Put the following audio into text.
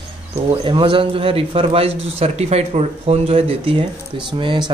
तो अमेज़न जो है रिफरबाइज्ड जो सर्टिफाइड फ़ोन जो है देती है, तो इसमें।